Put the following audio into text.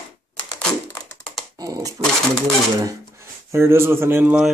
Almost broke my glue there. There it is with an inline.